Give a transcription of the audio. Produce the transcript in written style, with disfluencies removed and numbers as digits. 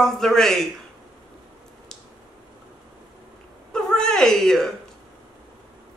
Lorraine. Lorraine.